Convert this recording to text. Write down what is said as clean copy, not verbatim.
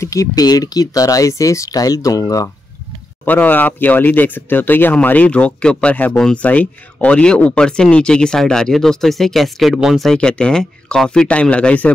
की पेड़ की तरह इसे स्टाइल दूंगा। और आप ये वाली देख सकते हो, तो ये हमारी रॉक के ऊपर है बोनसाई और ये ऊपर से नीचे की साइड आ रही है दोस्तों। इसे कैस्केड बोनसाई कहते हैं। काफ़ी टाइम लगा इसे।